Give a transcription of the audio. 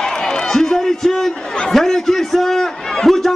Sizler için gerekirse bu